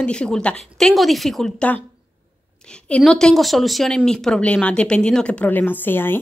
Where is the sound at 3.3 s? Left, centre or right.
Centre.